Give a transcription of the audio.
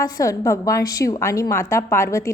हा सण भगवान शिव आणि माता पार्वती.